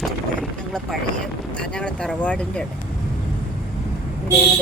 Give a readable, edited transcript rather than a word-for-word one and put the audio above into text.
ഞങ്ങളെ പഴയ ഞങ്ങളെ തറവാടിന്റെ അവിടെ. ഇവിടെയാണ്.